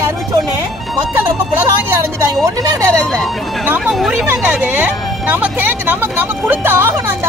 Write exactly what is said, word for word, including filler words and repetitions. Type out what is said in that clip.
அறிவிச்சோடனே மக்கள் ரொம்ப புலகாங்கி அடைஞ்சிட்டாங்க. ஒண்ணுமே கிடையாது அதுல. நம்ம உரிமைங்க அது. நம்ம கேக்கு நம்ம நம்ம கொடுத்து ஆகணும் அந்த.